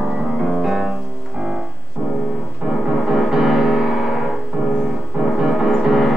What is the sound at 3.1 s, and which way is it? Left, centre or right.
Music, centre.